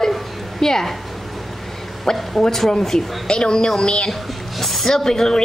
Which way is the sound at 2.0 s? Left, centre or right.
Centre.